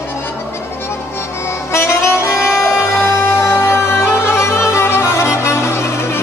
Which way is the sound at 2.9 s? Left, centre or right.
Left.